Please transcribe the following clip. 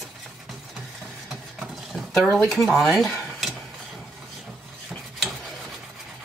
And thoroughly combined.